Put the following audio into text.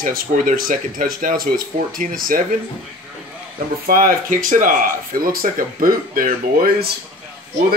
Have scored their second touchdown, so it's 14-7. Number 5 kicks it off. It looks like a boot there, boys. Will